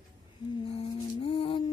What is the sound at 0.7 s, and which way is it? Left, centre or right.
Mantra, left.